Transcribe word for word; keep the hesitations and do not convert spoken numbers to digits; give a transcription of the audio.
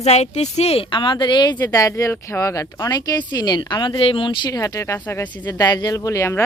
যাইতেছি আমাদের এই যে দাঁড়িয়াল খেওয়াঘাট, অনেকেই চিনেন, আমাদের এই মুন্সিরহাটের কাছাকাছি যে দাঁড়িয়াল বলি আমরা।